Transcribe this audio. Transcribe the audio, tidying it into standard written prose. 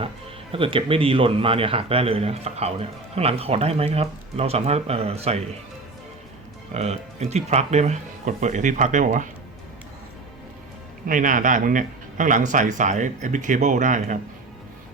ถ้าเกิดเก็บไม่ดีหล่นมาเนี่ยหักได้เลยนะตะเขาเนี่ยข้างหลังถอดได้ไหมครับ เราสามารถใส่anti plug ได้ไหมกดเปิด anti plug ได้ป่าวะ ไม่น่าได้มั้งเนี่ย ข้างหลังใส่สาย a b cable ได้ครับ